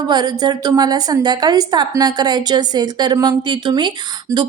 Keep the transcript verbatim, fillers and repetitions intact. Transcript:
जर तुम्हाला संध्याकाळी स्थापना करायची असेल तर मग ती तुम्ही.